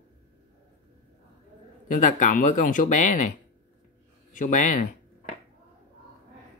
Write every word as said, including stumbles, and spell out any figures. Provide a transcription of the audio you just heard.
Chúng ta cộng với con số bé này, số bé này.